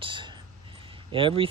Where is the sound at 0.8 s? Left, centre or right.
Centre.